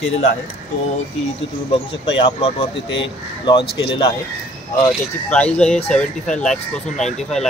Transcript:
केलेला आहे तो की इथे तुम्ही बघू शकता, या प्लॉटवरती ते लॉन्च केलेलं आहे. त्याची प्राईज आहे 75 लॅक्सपासून 95.